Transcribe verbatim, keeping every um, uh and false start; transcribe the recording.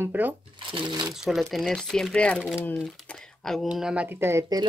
Compro y suelo tener siempre algún, alguna matita de pelo.